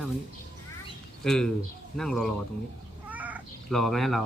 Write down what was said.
มานี่ เออ นั่งรอๆตรงนี้ รอไหมเรา